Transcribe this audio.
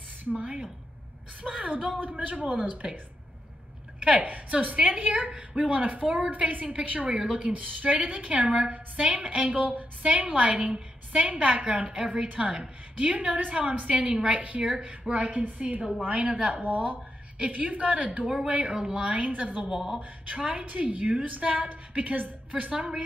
Smile. Smile, don't look miserable in those pics. Okay, so stand here. We want a forward-facing picture where you're looking straight at the camera, same angle, same lighting, same background every time. Do you notice how I'm standing right here where I can see the line of that wall? If you've got a doorway or lines of the wall, try to use that because for some reason,